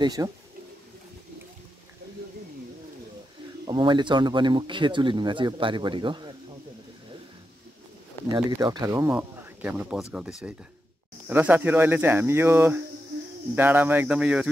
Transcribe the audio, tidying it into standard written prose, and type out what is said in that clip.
अब मैले चढ्नुपर्ने मुख्य चुलीढुङ्गा चाहिँ यो पारिपट्टिको। यहाँ अलिकति अप्ठ्यारो हो, म क्यामेरा पज गर्दैछु है त। र साथीहरू अहिले चाहिँ हामी यो डाँडामा एकदमै यो।